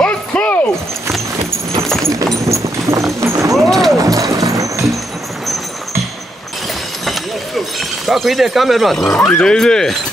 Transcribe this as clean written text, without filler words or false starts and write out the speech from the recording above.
Kako ide kamerman? Ide, ide.